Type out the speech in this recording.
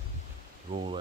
Vůle.